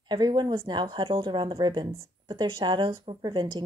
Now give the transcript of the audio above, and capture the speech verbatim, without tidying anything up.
Everyone was now huddled around the ribbons, but their shadows were preventing.